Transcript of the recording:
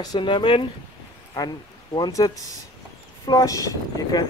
Pressing them in, and once it's flush, you can